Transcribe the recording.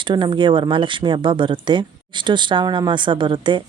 ನಮಗೆ ವರಮಹಾಲಕ್ಷ್ಮಿ ಹಬ್ಬ ಬರುತ್ತೆ. ನೆಕ್ಸ್ಟು ಶ್ರಾವಣ ಮಾಸ ಬರುತ್ತೆ.